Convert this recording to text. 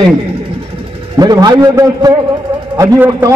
मेरे भाइयों दोस्तों, अधिवक्ताओं।